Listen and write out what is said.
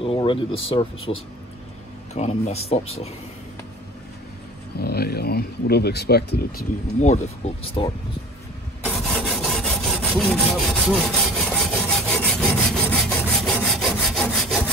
Already the surface was kind of messed up, so I would have expected it to be even more difficult to start. Cleaning up the surface.